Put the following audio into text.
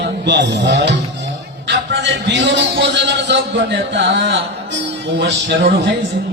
আপনাদের বিহর উপজেলার যোগ্য নেতা মুবাশশিরুর ভাই।